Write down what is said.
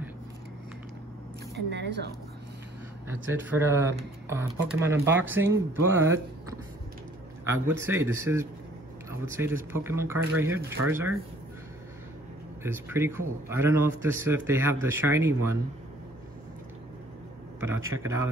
And that is all. That's it for the Pokemon unboxing, but I would say this Pokemon card right here, Charizard, is pretty cool. I don't know if they have the shiny one, but I'll check it out.